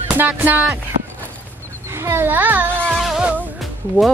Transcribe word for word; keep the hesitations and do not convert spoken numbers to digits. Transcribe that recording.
Knock, knock. Hello. Whoa.